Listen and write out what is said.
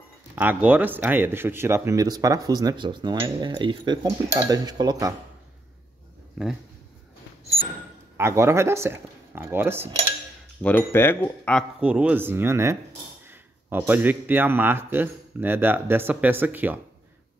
Agora, ah, é, deixa eu tirar primeiro os parafusos, né, pessoal? Senão aí fica complicado da gente colocar, né? Agora vai dar certo. Agora sim. Agora eu pego a coroazinha, né? Ó, pode ver que tem a marca, né, dessa peça aqui, ó.